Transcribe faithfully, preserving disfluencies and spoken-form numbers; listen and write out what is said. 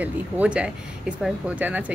जल्दी हो जाए, इस बार हो जाना चाहिए।